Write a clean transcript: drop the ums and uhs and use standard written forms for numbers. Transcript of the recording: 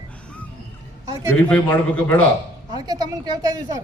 ಅದಕ್ಕೆ ವೆರಿಫೈ ಮಾಡ್ಬೇಕಾ ಬೇಡ? ಅದಕ್ಕೆ ತಮ್ಮನ್ನು ಕೇಳ್ತಾ ಇದೀವಿ ಸರ್.